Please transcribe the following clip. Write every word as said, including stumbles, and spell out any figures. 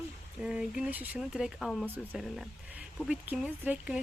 E, güneş ışığını direkt alması üzerine. Bu bitkimiz direkt güneş